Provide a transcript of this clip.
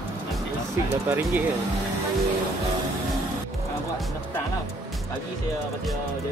Nasi RM8 ke? Buat petang lah. Pagi saya kerja.